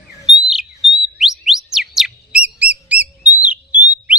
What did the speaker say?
(no speech)